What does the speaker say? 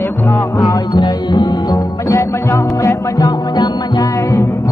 ខ្នងឲ្យស្រី មញ៉ែមញក់ម្រែមញក់មញ៉ាំមញ៉ៃ។